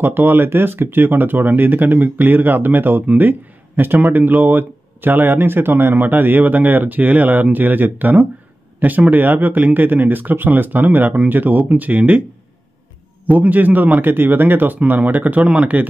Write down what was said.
కొత్త వాళ్ళైతే స్కిప్ చేయకుండా చూడండి, ఎందుకంటే మీకు క్లియర్గా అర్థమైతే అవుతుంది. నెక్స్ట్ అన్నమాట ఇందులో చాలా ఎర్నింగ్స్ అయితే ఉన్నాయన్నమాట. అది ఏ విధంగా ఎర్న్ చేయాలి, ఎలా ఎర్న్ చేయాలో చెప్తాను. నెక్స్ట్ అన్నమాట యాప్ యొక్క లింక్ అయితే నేను డిస్క్రిప్షన్లో ఇస్తాను, మీరు అక్కడ నుంచి అయితే ఓపెన్ చేయండి. ఓపెన్ చేసిన తర్వాత మనకైతే ఈ విధంగా అయితే వస్తుంది అనమాట. ఇక్కడ చూడండి, మనకైతే